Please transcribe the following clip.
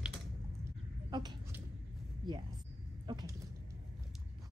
Okay. Yes. Okay.